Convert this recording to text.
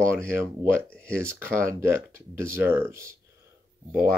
On him what his conduct deserves.